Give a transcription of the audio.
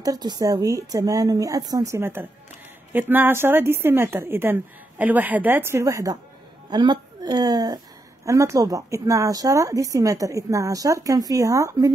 تساوي 800 سنتيمتر. 12 ديسيمتر. إذن الوحدات في الوحدة المطلوبة 12 ديسيمتر. 12 كم فيها من